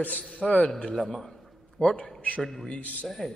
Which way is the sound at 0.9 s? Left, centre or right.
Centre.